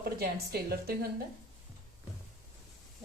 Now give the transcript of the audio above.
جینٹس ٹیلر توں ہی ہوندا۔